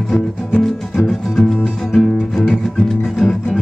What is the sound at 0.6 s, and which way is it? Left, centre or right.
Music, centre.